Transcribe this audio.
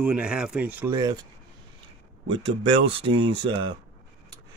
2.5 inch lift with the Bilstein's.